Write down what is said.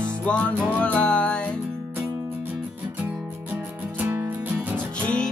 One more line to keep.